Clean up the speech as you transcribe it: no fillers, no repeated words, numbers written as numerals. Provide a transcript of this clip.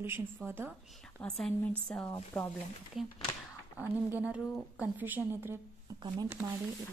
Solution for the assignments problem. Okay, ನಿಮ್ಗೇನಾದ್ರು confusion ಇದ್ದರೆ comment ಮಾಡಿ.